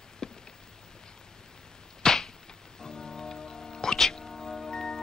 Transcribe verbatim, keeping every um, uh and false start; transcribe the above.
Kući.